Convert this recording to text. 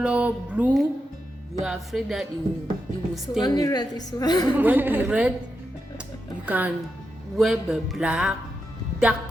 Blue, you are afraid that it will stain So only it. Red is one. When it red, you can wear the black, dark.